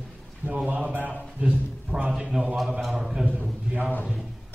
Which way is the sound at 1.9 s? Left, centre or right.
Centre.